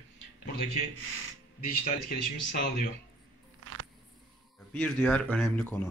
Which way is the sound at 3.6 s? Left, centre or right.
Right.